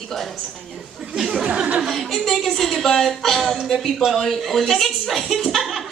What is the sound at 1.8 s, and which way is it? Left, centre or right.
A woman's voice, centre.